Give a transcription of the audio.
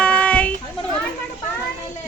ಬಾಯ್.